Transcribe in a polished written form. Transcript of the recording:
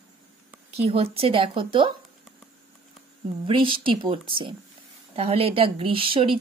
কি হচ্ছে দেখো তো, বৃষ্টি পড়ছে। তাহলে এটা গ্রীষ্ম।